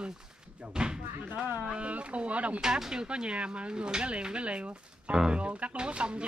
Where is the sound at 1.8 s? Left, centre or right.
Right.